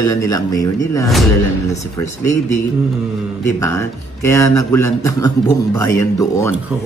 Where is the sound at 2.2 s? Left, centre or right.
Centre.